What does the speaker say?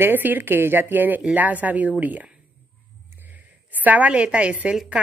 Decir que ella tiene la sabiduría. Zabaleta es el